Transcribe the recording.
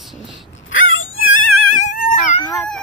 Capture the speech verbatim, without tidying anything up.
I don't have.